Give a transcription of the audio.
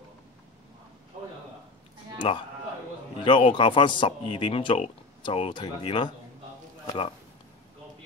嗱，而家我校翻12點做就停電啦，係啦。